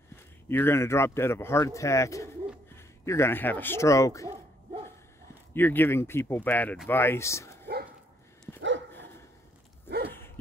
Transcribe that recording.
You're going to drop dead of a heart attack. You're going to have a stroke. You're giving people bad advice.